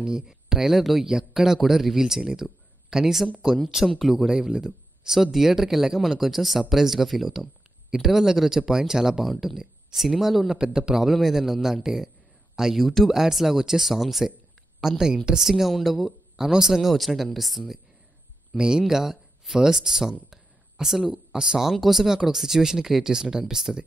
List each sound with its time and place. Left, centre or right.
0.0 s a man's voice: centre
4.4 s a man's voice: centre
9.2 s a man's voice: centre
10.5 s a man's voice: centre
11.1 s a man's voice: centre
16.9 s a man's voice: centre
18.6 s a man's voice: centre
20.2 s a sound: centre
21.3 s a man's voice: centre